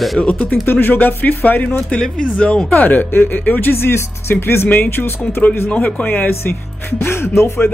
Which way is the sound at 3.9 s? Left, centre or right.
Left.